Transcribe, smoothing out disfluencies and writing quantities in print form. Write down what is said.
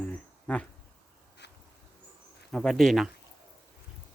No pab dej no.